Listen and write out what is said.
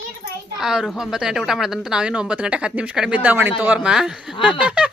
ಅವ್ರು 9 ಗಂಟೆ ಊಟ ಮಾಡೋದಂತ ನಾವೇನು 9 ಗಂಟೆಗೆ 10 ನಿಮಿಷ ಕಡಿಮೆ ಇದ್ದಾಗ ಮಾಡಿ ತಗೋರ್ಮ.